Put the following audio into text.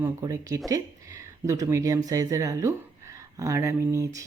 করে কেটে দুটো মিডিয়াম সাইজের আলু, আর আমি নিয়েছি।